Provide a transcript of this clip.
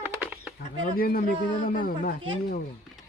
Kaka na mi kina na ma, ma, kini.